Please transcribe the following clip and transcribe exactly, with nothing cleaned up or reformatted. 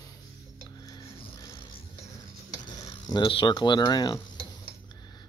And just circle it around.